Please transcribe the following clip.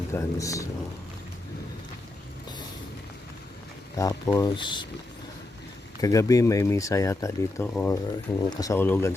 Entrance. So, tapos kagabi may misa yata dito or yung kasaulugan.